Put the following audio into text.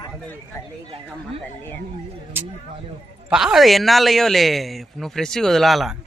పాద ఎన్నాళ్ళయ్యోలే, నువ్వు ఫ్రెష్గా వదలాలా.